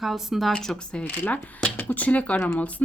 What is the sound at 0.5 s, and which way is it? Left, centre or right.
Speech, centre.